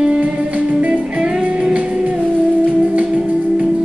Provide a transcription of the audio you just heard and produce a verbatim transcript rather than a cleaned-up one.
(no speech)